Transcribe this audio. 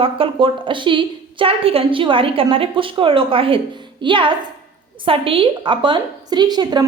अक्कलकोट अशी चार ठिकाणची वारी करणारे पुष्कळ लोक आहेत. याचसाठी आपण श्री क्षेत्र.